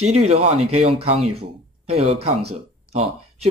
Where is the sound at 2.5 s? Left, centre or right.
Right.